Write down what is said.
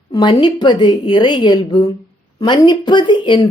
மன்னிப்பது இறை இயல்பு. மன்னிப்பது.